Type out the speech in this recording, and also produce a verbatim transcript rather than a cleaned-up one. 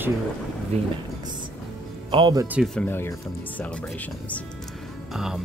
V MAX. All but too familiar from these celebrations. Um,